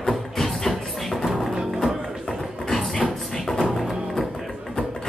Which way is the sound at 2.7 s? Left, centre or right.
Centre.